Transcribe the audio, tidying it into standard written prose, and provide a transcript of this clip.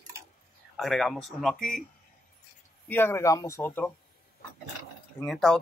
Agregamos uno aquí y agregamos otro en esta otra.